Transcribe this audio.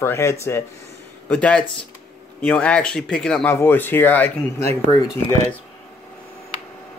For a headset. But that's, you know, actually picking up my voice here. I can prove it to you guys.